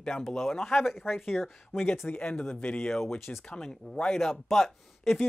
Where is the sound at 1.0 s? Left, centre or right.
Left.